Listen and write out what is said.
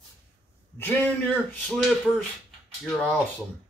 Junior Slippers, you're awesome.